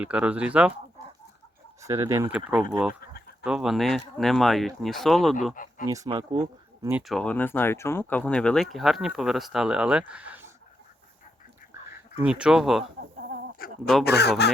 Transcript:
Розрізав, серединки пробував, то вони не мають ні солоду, ні смаку, нічого. Не знаю чому, кавуни великі, гарні повиростали, але нічого доброго в них.